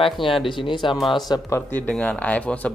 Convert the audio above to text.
Speknya di sini sama seperti dengan iPhone.